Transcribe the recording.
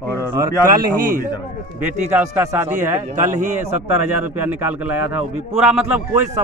और कल ही बेटी का उसका शादी है, कल ही 70,000 रुपया निकाल के लाया था, वो भी पूरा मतलब कोई।